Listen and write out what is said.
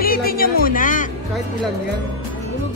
Ulitin niyo muna. Kahit ilan yan.